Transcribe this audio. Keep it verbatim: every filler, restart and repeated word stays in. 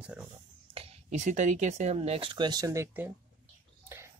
Answer होगा। इसी तरीके से हम नेक्स्ट क्वेश्चन देखते हैं।